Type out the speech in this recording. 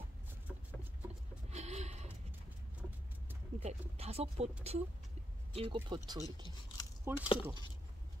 그러니까 5포트, 7포트 이렇게 홀수로.